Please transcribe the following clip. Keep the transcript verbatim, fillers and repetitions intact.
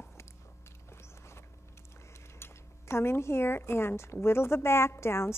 Come in here and whittle the back down.